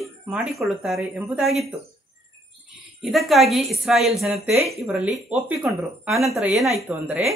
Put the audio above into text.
ಮಾಡಿಕೊಳ್ಳುತ್ತಾರೆ ಎಂಬುದಾಗಿತ್ತು. ಇದಕ್ಕಾಗಿ ಇಸ್ರಾಯೇಲ್ ಜನತೆ ಇವರಲ್ಲಿ ಒಪ್ಪಿಕೊಂಡರು. ಆನಂತರ ಏನಾಯಿತು ಅಂದರೆ,